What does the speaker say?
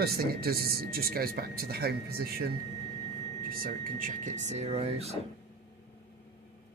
First thing it does is it just goes back to the home position, just so it can check its zeros.